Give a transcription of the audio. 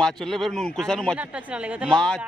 మా చెల్లె పేరు నువ్వు ఇంకోసారి మా.